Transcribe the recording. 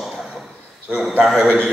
态。所以我们大概会利。